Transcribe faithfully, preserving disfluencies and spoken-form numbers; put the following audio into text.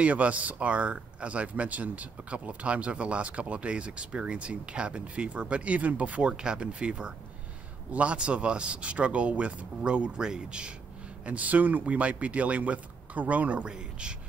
Many of us are, as I've mentioned a couple of times over the last couple of days, experiencing cabin fever. But even before cabin fever, lots of us struggle with road rage. And soon we might be dealing with corona rage.